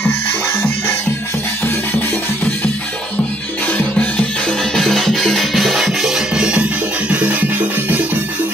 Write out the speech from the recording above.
(no speech)